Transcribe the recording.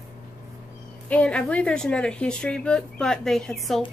And I believe there's another history book, but they had sold